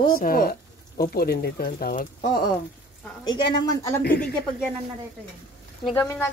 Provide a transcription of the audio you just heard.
Sa upo din dito ang tawag. Oo. Iga naman, alam din niya pagyanan na rito yan. Hindi kami.